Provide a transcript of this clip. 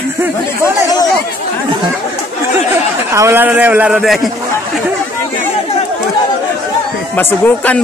Ah, wala na day, wala na day. Masugukan.